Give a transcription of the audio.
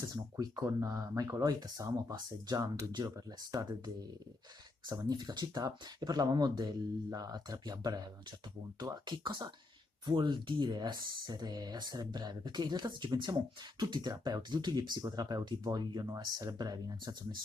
Sono qui con Michael Hoyt, stavamo passeggiando in giro per le strade di questa magnifica città e parlavamo della terapia breve a un certo punto. Ma che cosa vuol dire essere breve? Perché in realtà, se ci pensiamo, tutti i terapeuti, tutti gli psicoterapeuti vogliono essere brevi, nel senso nessuno